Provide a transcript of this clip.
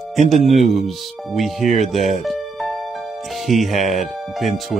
In the news, we hear that he had been to